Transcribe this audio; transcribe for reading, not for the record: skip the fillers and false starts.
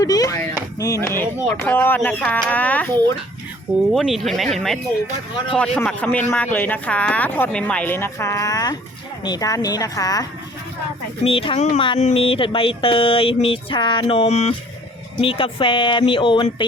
ดูดิ นี่นี่ทอดนะคะ โอ้นี่เห็นไหมเห็นไหม ทอดขมักเขม้นมากเลยนะคะ ทอดใหม่ ๆเลยนะคะ นี่ด้านนี้นะคะ มีทั้งมันมีใบเตย มีชานม มีกาแฟมีโอวัลติ